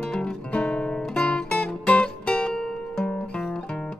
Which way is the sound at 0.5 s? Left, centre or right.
Left.